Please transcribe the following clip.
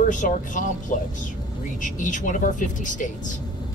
Our complex reach each one of our 50 states.